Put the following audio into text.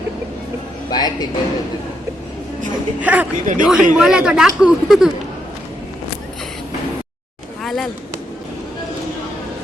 બહારથી બેસે છે. ડોન બોલે તો ડાકુ. હાલ હાલ.